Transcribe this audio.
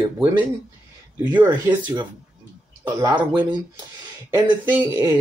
Women, you're a history of a lot of women. And the thing